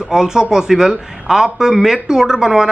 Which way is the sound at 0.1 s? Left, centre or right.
Centre.